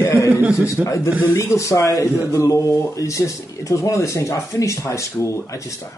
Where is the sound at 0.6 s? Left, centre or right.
Left.